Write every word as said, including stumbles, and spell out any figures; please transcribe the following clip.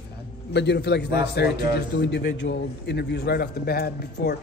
But you don't feel like it's necessary Last one, guys. to just do individual interviews right off the bat before.